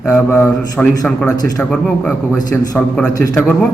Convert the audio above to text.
Solution করার চেষ্টা করব, কোয়েশ্চেন সলভ করার চেষ্টা করব।